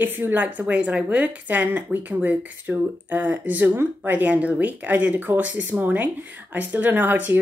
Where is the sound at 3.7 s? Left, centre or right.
Right.